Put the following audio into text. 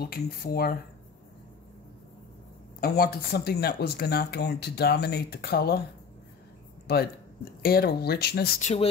Looking for. I wanted something that was not going to dominate the color, but add a richness to it.